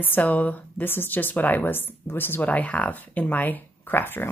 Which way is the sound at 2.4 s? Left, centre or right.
Left.